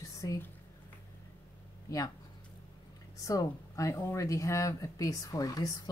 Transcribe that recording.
You see? Yeah. So I already have a piece for this.